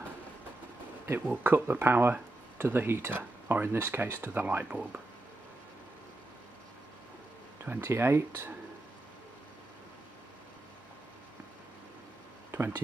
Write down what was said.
It will cut the power to the heater, or in this case to the light bulb. 28, 20.